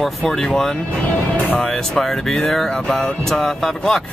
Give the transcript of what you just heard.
4:41. I aspire to be there about 5 o'clock.